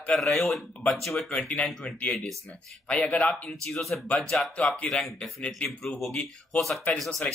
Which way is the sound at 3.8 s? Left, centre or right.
Centre.